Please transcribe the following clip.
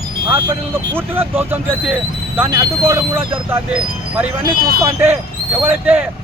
హాస్పిటల్లో పూర్తిగా ధ్వంసం చేసి దాన్ని అడ్డుకోవడం కూడా జరుగుతుంది. మరి ఇవన్నీ చూస్తా అంటే ఎవరైతే